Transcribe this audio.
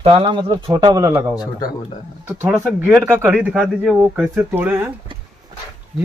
ताला मतलब छोटा वाला लगा हुआ था। छोटा वाला है। तो थोड़ा सा गेट का कड़ी दिखा दीजिए, वो कैसे तोड़े हैं।